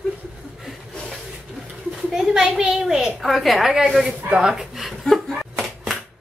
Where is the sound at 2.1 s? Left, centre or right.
Centre.